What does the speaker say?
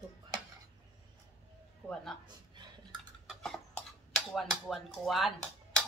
ກວນເນາະ ກວນ ກວນ ກວນ.